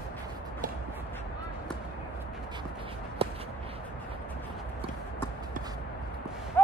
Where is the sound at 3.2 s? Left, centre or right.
Centre.